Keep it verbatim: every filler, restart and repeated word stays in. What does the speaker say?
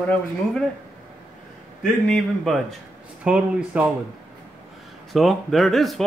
When I was moving it, didn't even budge. It's totally solid. So there it is, folks.